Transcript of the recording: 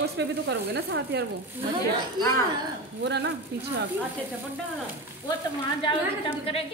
उस पे भी तो करोगे ना साथ यार, वो हाँ। वो रहा ना पीछे आप। अच्छा, बड़ा वो तो वहाँ जाओगे तब करेगी।